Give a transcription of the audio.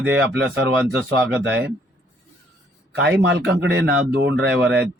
आपल्या सर्वांचं स्वागत आहे. काही मालकांकडे ना दोन ड्रायव्हर आहेत.